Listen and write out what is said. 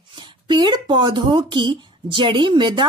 पेड़ पौधों की जड़ें मृदा।